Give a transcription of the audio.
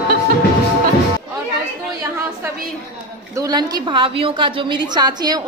और दोस्तों यहाँ सभी दुल्हन की भाभियों का, जो मेरी चाची हैं,